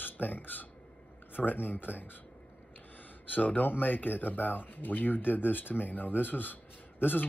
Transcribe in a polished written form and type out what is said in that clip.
things, threatening things. So don't make it about, well, you did this to me. No, this is